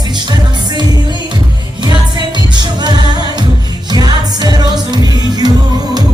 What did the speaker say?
Шле нам сили, я це відчуваю, я це розумію.